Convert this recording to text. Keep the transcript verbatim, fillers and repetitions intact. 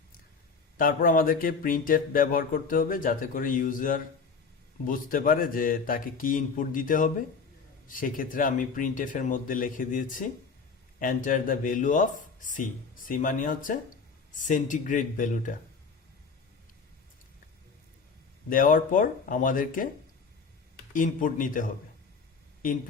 তারপর আমাদেরকে প্রিন্টএফ ব্যবহার করতে হবে, যাতে করে ইউজার বুঝতে পারে যে তাকে কি ইনপুট দিতে হবে। সেক্ষেত্রে আমি প্রিন্টএফ এর মধ্যে লিখে দিয়েছি "Enter the value of C". C মানে হচ্ছে সেন্টিগ্রেড ভ্যালুটা। দেওয়ার পর আমাদেরকে ইনপুট নিতে হবে। ইনপুট।